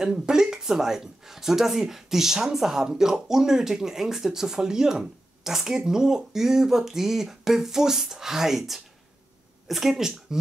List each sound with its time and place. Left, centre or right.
0.0 s speech: centre